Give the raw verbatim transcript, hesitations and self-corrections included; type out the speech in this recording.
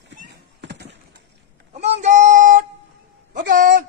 Among God. Bagan.